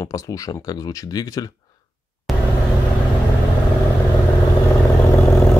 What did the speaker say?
Послушаем, как звучит двигатель.